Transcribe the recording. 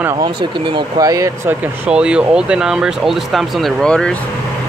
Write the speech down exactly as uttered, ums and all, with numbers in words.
At home so it can be more quiet, so I can show you all the numbers, all the stamps on the rotors.